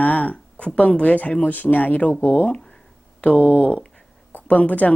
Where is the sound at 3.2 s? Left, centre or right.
Left.